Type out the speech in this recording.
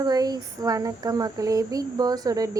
Guys, வணக்கம் மக்களே. Big பாஸோட.